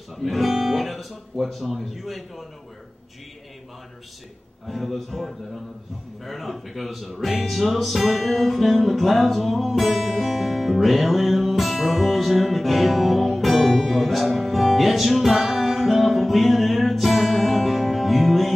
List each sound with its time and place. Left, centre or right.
0.1 s speech: centre
4.6 s a man's voice: centre
6.2 s music: centre